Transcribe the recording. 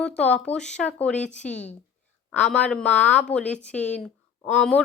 তপস্যা করেছি। আমার মা বলেছেন অমর।